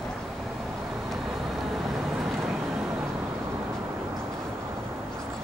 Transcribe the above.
(no speech)